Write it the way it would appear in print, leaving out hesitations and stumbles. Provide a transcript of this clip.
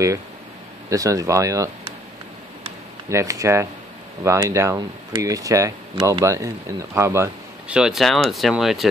Weird. This one's volume up. Next track, volume down, previous track, mode button, and the power button. So it sounds similar to